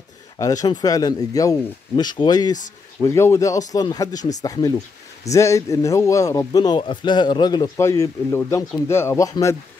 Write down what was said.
علشان فعلا الجو مش كويس، والجو ده أصلا محدش مستحمله. زائد ان هو ربنا وقف لها الراجل الطيب اللي قدامكم ده أبو أحمد.